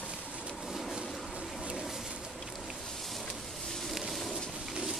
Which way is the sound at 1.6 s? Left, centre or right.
Centre.